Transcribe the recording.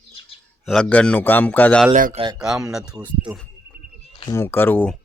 લગ્નનું કામકાજ હાલે, કાંઈ કામ નથી પૂછતું, શું કરવું?